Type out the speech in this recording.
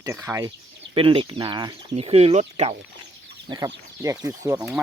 จะขายเป็นเหล็กหนา นี่คือรถเก่า นะครับ แยกชิ้นส่วนออกมา